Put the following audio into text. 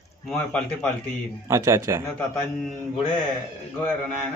Moe palti palti. Acha, acha. Endo tatañ bude goe rena.